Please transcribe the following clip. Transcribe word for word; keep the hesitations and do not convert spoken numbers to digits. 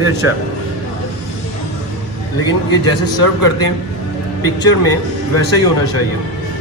अच्छा, लेकिन ये जैसे सर्व करते हैं पिक्चर में वैसे ही होना चाहिए।